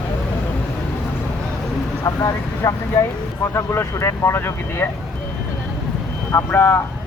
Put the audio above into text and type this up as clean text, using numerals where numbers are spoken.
আমরা আরেকটু সামনে যাই, কথাগুলো শুনেন মনোযোগী দিয়ে। আমরা।